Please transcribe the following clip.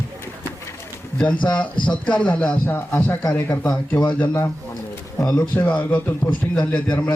ज्यांचा सत्कार झाला अशा कार्यकर्ता किंवा ज्यांना लोकसेवा आयोगातून पोस्टिंग झाली आहे. येरमाळ्या.